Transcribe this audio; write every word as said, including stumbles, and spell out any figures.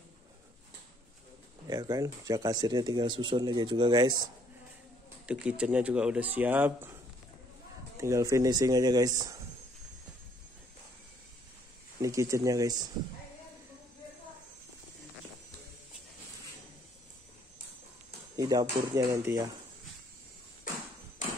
Ya kan, kasirnya tinggal susun aja juga guys. Itu kitchennya juga udah siap, tinggal finishing aja guys. Ini kitchennya guys. Ini dapurnya nanti ya.